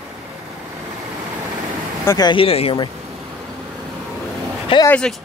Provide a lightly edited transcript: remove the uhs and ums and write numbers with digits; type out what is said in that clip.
Okay, he didn't hear me. Hey, Isaac.